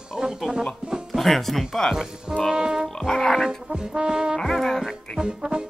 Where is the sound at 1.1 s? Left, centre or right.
Centre.